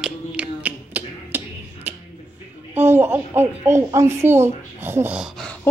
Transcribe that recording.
Oh, I'm full. Oh.